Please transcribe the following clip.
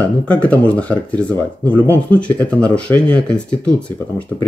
Ну, как это можно характеризовать? Ну, в любом случае, это нарушение Конституции, потому что при